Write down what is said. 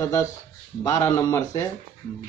सदस्य 12 नंबर से।